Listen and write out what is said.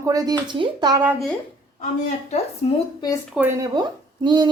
করে দিয়েছি। তার আগে আমি একটা স্মুথ পেস্ট করে নেব। নিয়ে।